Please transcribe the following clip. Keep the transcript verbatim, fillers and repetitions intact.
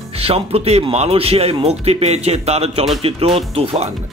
সম্প্রতি মালয়েশিয়ায় মুক্তি পেয়েছে তার চলচ্চিত্র তুফান।